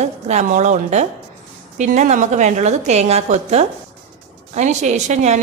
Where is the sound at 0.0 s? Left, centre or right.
Right.